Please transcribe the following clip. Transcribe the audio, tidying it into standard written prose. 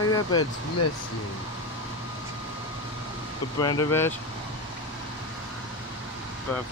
Ribbon's missing. The brand of it. But.